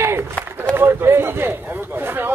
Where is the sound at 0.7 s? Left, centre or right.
Right.